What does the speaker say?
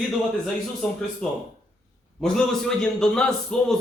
Слідувати за Ісусом Христом. Можливо, сьогодні до нас Слово.